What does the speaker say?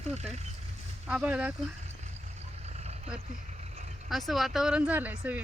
होतंय. आभाळ दाखव वरती, असं वातावरण झालंय सगळे.